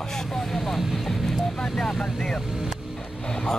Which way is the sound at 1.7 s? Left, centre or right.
Centre.